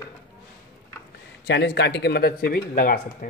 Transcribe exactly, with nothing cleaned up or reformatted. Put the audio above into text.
Chinese Kanti की मदद से भी लगा सकते हैं।